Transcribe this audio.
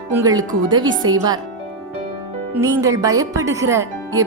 உங்களுக்கு உதவி செய்வார். நீங்கள் பயப்படுகிற.